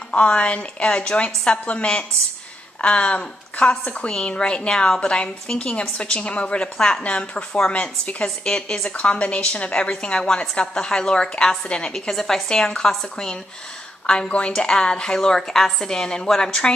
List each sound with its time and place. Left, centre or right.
0.1 s a woman's voice: left
4.1 s a woman's voice: centre
12.1 s a woman's voice: centre